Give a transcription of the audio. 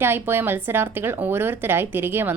ആയിപ്പോയ മത്സരാർത്ഥികൾ ഓരോരുത്തരായി തിരികെ വന്നു.